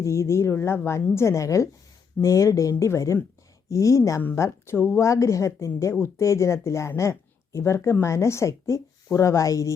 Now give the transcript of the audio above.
രീതിയിലുള്ള വഞ്ചനകൾ നേരിടേണ്ടി വരും. ഈ നമ്പർ ചൊവ്വാഗ്രഹത്തിന്റെ ഉത്തേജനത്തിലാണ്. ഇവർക്ക് മനഃശക്തി കുറവായിരിക്കും.